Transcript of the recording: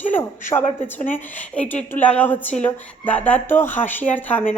সবার পেছনে একটু একটু লাগা হচ্ছিল। দাদা তো হাসি আর থামে না।